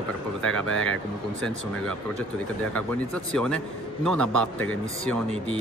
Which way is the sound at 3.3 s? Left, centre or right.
Centre.